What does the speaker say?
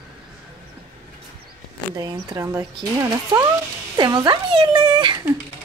Daí entrando aqui, olha só, temos a Mile.